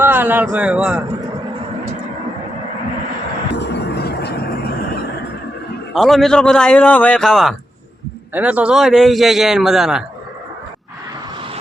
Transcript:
વાહ લાલભાઈ વાહ. હાલો મિત્રો, બધા આવી રહ્યો ભાઈ ખાવા. અમે તો જો બેસી ગયા છે એને મજાના.